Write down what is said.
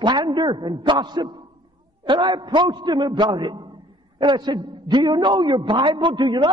Slander and gossip. And I approached him about it. And I said, do you know your Bible? Do you not